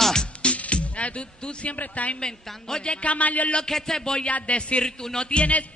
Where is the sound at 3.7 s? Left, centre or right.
Left.